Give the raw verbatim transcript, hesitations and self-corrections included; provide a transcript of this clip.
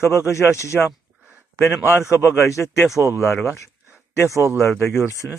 Bagajı açacağım. Benim arka bagajda defollar var. Defolları da görürsünüz.